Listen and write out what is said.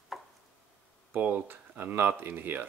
bolt and nut in here.